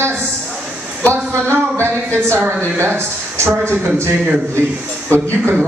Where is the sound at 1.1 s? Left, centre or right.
Right.